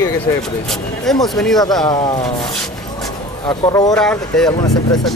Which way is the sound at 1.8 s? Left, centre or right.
Centre.